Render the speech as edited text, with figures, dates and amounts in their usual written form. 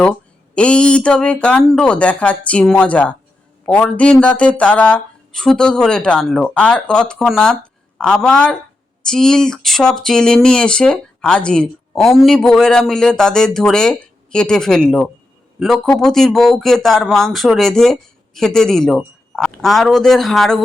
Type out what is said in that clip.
এই তবে কাণ্ড, দেখাচ্ছি মজা। পরদিন রাতে তারা সুতো ধরে টানল, আর তৎক্ষণাৎ আবার চিল সব চিলিনি এসে হাজির। অমনি বউয়েরা মিলে তাদের ধরে কেটে ফেলল। লক্ষপতির বউকে তার মাংস রেঁধে খেতে দিল, আর ওদের হাড়।